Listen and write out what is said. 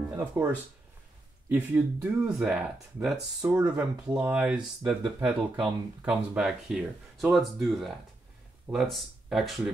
And of course, if you do that, that sort of implies that the pedal comes back here. So let's do that. Let's actually